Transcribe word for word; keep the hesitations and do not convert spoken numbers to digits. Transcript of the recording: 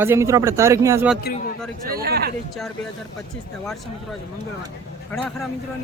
આજે મિત્રો આપણે તારીખની આજ વાત કરીએ તો તારીખ છે ઓગણત્રીસ ચાર બે હજાર પચીસ, વાર છે મિત્રો આજે મંગળવાર. ઘણા ખરા મિત્રોની.